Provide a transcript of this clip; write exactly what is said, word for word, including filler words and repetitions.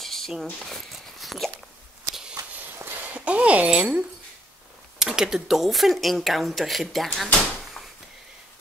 Zien. Ja. En ik heb de Dolphin Encounter gedaan.